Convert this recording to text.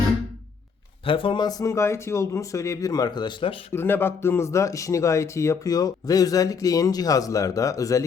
Performansının gayet iyi olduğunu söyleyebilirim arkadaşlar. Ürüne baktığımızda işini gayet iyi yapıyor ve özellikle yeni cihazlarda, özellikle